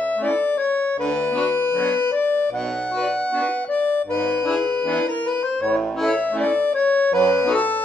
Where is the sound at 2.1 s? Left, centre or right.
Left.